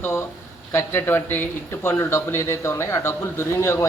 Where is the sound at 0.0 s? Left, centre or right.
Left.